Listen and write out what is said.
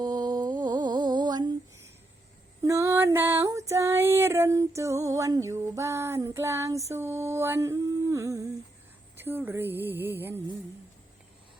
วน นอนหนาวใจรันจวนอยู่บ้านกลางสวน ทุเรียน